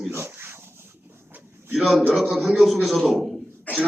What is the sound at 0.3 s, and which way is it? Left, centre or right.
Dog, right.